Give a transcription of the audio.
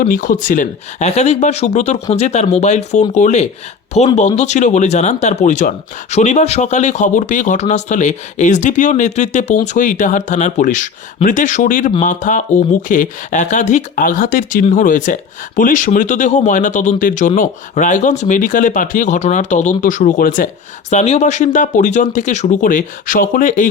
নিখোঁজ ছিলেন। একাধিকবার সুব্রতর খোঁজে তার মোবাইল ফোন করলে ফোন বন্ধ ছিল বলে জানান তার পরিজন। শনিবার সকালে খবর পেয়ে ঘটনাস্থলে এসডিপিওর নেতৃত্বে পৌঁছয় ইটাহার থানার পুলিশ। মৃতের শরীর, মাথা ও মুখে একাধিক আঘাতের চিহ্ন রয়েছে। পুলিশ মৃতদেহ ময়নাতদন্তের জন্য রায়গঞ্জ মেডিকেলে পাঠিয়ে ঘটনার তদন্ত শুরু করেছে। স্থানীয় বাসিন্দা, পরিজন থেকে শুরু করে সকলে এই